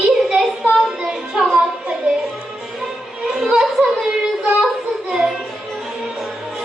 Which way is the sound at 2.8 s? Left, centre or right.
Centre.